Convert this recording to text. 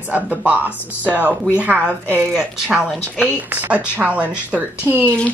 Of the boss. So we have a challenge 8, a challenge 13,